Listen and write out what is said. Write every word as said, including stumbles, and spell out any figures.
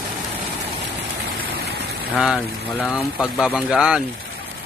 Yan, walang pagbabanggaan.